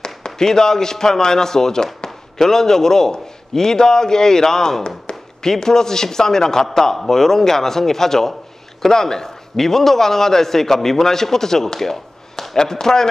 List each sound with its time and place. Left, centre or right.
0.0 s a man's voice: left
4.8 s a sound: left
5.5 s a man's voice: centre